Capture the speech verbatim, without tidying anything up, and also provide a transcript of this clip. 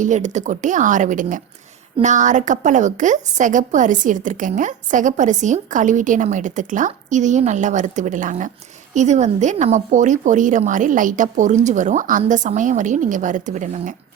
எடுத்து கொட்டி ஆற விடுங்க. நான் அரை கப் அளவுக்கு சிகப்பு அரிசி எடுத்திருக்கேங்க. சிகப்பு அரிசியும் கழுவிட்டே நம்ம எடுத்துக்கலாம். இதையும் நல்லா வறுத்து விடலாங்க. இது வந்து நம்ம பொறி பொரியிற மாதிரி லைட்டாக பொரிஞ்சு வரும். அந்த சமயம் வரையும் நீங்கள் வறுத்து விடணுங்க.